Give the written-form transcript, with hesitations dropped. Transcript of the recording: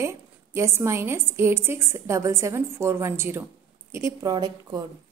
S-8677410 ఇది product code.